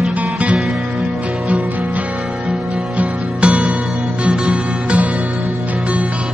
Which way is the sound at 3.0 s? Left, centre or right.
Centre.